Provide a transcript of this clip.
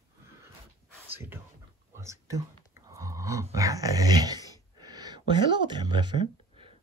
What's he doing? What's he doing? Oh, hi. Well, hello there, my friend.